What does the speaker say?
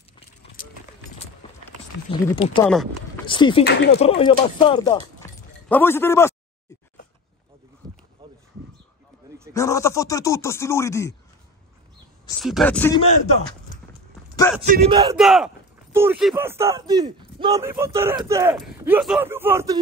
Sti figli di puttana! Sti figli di una troia bastarda! Ma voi siete dei bastardi! Mi hanno fatto a fottere tutto, sti luridi! Sti pezzi di merda! Pezzi di merda! Turchi bastardi! Non mi fotterete! Io sono più forte di